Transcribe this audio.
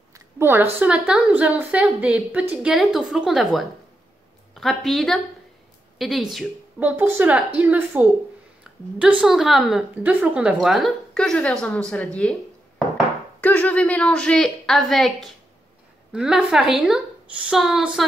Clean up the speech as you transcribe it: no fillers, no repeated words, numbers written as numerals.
Bon, alors ce matin, nous allons faire des petites galettes aux flocons d'avoine. Rapide et délicieux. Bon, pour cela, il me faut 200 g de flocons d'avoine que je verse dans mon saladier, que je vais mélanger avec ma farine, 150